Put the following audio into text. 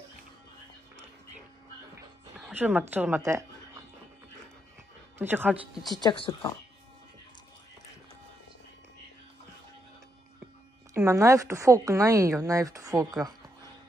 ちょっと待って、ちょっと待って。めっちゃかじってちっちゃくするか。今、ナイフとフォークないんよ、ナイフとフォークが。